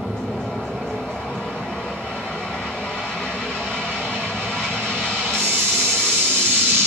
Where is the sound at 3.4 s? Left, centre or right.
Centre.